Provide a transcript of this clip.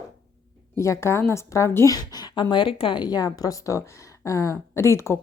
Яка насправді Америка? Я просто рідко.